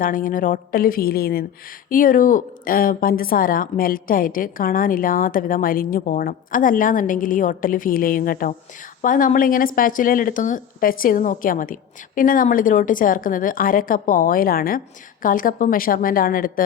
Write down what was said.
ഇങ്ങനെ ഒരു ഒട്ടൽ ഫീൽ ചെയ്യുന്നത്. ഈ ഒരു പഞ്ചസാര മെൽറ്റായിട്ട് കാണാനില്ലാത്ത വിധം അലിഞ്ഞു പോകണം. അതല്ലാന്നുണ്ടെങ്കിൽ ഈ ഒട്ടൽ ഫീൽ ചെയ്യും കേട്ടോ. അപ്പോൾ അത് നമ്മളിങ്ങനെ സ്പാച്ചുലയിലെടുത്തൊന്ന് ടച്ച് ചെയ്ത് നോക്കിയാൽ മതി. പിന്നെ നമ്മളിതിലോട്ട് ചേർക്കുന്നത് 1/2 കപ്പ് ഓയിലാണ്. 1/4 കപ്പ് മെഷർമെന്റാണ് എടുത്ത്.